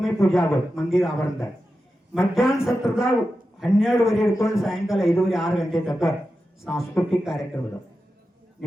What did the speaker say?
ಪೂಜೆ ಆಗೋದು ಮಂದಿರ ಆವರಣದಾಗ. ಮಧ್ಯಾಹ್ನ ಸತ್ರದಾಗ 12:30 ಹಿಡ್ಕೊಂಡು ಸಾಯಂಕಾಲ 5:30 6 ಗಂಟೆ ತನಕ ಸಾಂಸ್ಕೃತಿಕ ಕಾರ್ಯಕ್ರಮದ.